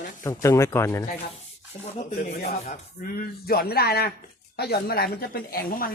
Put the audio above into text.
ต้องตึงไว้ก่อนนะ ใช่ครับข้างบนต้องตึงอย่างเดียวครับหย่อนไม่ได้นะ ถ้าหย่อนเมื่อไหร่มันจะเป็นแอ่งของมัน